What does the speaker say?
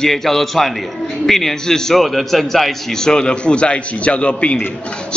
接，叫做串联。并联是所有的正在一起，所有的负在一起，叫做并联。